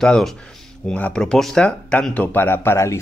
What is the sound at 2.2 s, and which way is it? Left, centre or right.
Speech, left.